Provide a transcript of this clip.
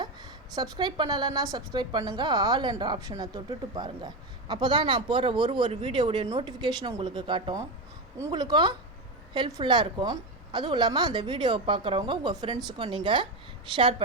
Subscribe பண்ணலைன்னா subscribe பண்ணுங்கள். All என்ற ஆப்ஷனை தொட்டுட்டு பாருங்கள். அப்போ தான் நான் போகிற ஒரு ஒரு வீடியோவுடைய நோட்டிஃபிகேஷனும் உங்களுக்கு காட்டும், உங்களுக்கும் ஹெல்ப்ஃபுல்லாக இருக்கும். அதுவும் இல்லாமல் அந்த வீடியோவை பார்க்குறவங்க உங்கள் ஃப்ரெண்ட்ஸுக்கும் நீங்கள் ஷேர்.